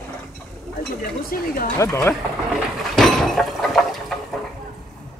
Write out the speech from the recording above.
Ah, ils ont bien bossé, les gars. Ouais, bah ouais.